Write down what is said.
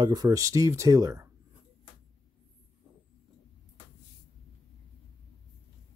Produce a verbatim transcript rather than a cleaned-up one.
Photographer Steve Taylor.